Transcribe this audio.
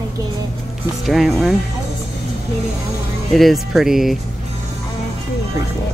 This giant one. It is pretty cool.